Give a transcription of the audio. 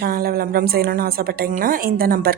சேனலில் விளம்பரம் செய்யணும்னு ஆசைப்பட்டீங்கன்னா இந்த நம்பர்.